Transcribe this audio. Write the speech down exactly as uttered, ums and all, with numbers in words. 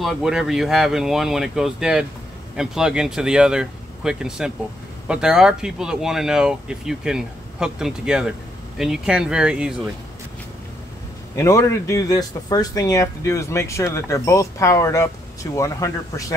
Plug whatever you have in one when it goes dead and plug into the other, quick and simple. But there are people that want to know if you can hook them together, and you can very easily. In order to do this, the first thing you have to do is make sure that they're both powered up to one hundred percent.